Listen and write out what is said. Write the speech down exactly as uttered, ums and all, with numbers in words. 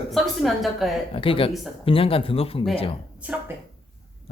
서비스 면적가 아, 그러니까 있어서. 분양가는 더 높은 네, 거죠. 칠억대.